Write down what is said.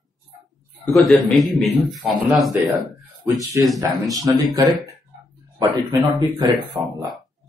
Because there may be many formulas there which is dimensionally correct, but it may not be correct formula.